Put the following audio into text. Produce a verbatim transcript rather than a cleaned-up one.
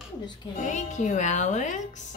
Just kidding. Thank you, Alex.